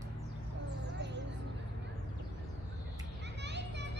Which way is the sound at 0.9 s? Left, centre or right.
Right.